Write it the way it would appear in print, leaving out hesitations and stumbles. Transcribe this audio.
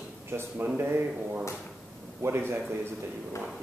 Just Monday, or what exactly is it that you would want?